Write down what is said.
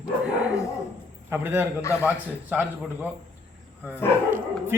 அப்படிதான் இருக்கும். இந்த பாக்ஸு சார்ஜ் போட்டுக்கோ.